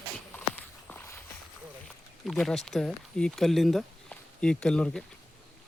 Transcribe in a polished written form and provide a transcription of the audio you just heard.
ಇದು ರಸ್ತೆ ಈ ಕಲ್ಲಿಂದ ಈ ಕಲ್ಲೂರಿಗೆ.